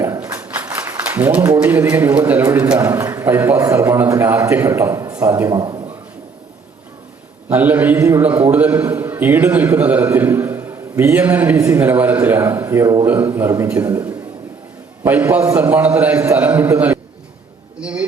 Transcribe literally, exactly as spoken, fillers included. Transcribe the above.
മൂന്ന് കോടിയിലധികം രൂപ ചെലവഴിച്ചാണ് ബൈപ്പാസ് നിർമ്മാണത്തിന്റെ ആദ്യഘട്ടം സാധ്യമാക്കുന്നത്. നല്ല വീതിയുള്ള, കൂടുതൽ ഈട് നിൽക്കുന്ന തരത്തിൽ B M and B C നിലവാരത്തിലാണ് ഈ റോഡ് നിർമ്മിക്കുന്നത്. ബൈപ്പാസ് നിർമ്മാണത്തിനായി സ്ഥലം വിട്ടു നൽകി.